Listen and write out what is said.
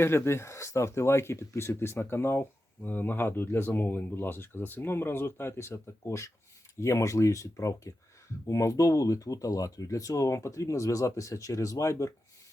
Перегляди, ставте лайки, підписуйтесь на канал. Нагадую, для замовлень, будь ласка, за цим номером звертайтеся. Також є можливість відправки у Молдову, Литву та Латвію. Для цього вам потрібно зв'язатися через Viber.